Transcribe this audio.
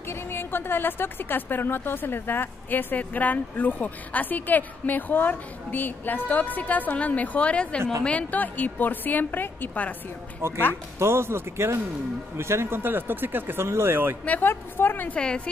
Quieren ir en contra de las tóxicas, pero no a todos se les da ese gran lujo. Así que mejor di, las tóxicas son las mejores del momento y por siempre y para siempre. Ok, ¿va? Todos los que quieran luchar en contra de las tóxicas, que son lo de hoy. Mejor fórmense, sí.